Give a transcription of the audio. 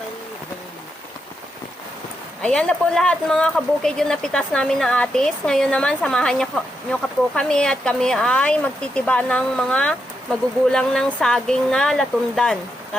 Ayan na po lahat mga kabukid yung napitas namin na atis. Ngayon naman samahan niyo po kami at kami ay magtitiba ng mga magugulang ng saging na latundan.